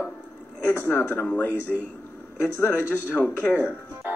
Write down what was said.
It's not that I'm lazy. It's that I just don't care.